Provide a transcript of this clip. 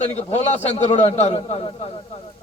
అతనికి భోలా శంకరుడు అంటారు.